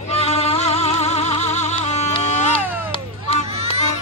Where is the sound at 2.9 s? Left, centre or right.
Centre.